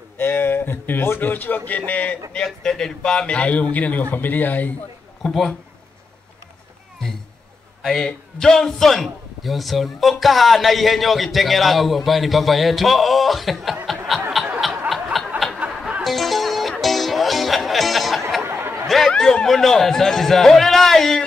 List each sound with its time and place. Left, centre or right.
0.2 s a man's voice: left
2.3 s a man's voice: centre; by 4.7 s left
5.2 s a man's voice: centre
7.8 s a man's voice: centre
14.3 s snicker: centre
15.1 s a sound: centre
16.0 s music: centre
18.4 s a sound: right
18.9 s a sound: centre
19.4 s a man's voice: centre